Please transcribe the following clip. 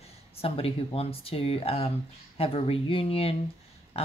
Somebody who wants to have a reunion.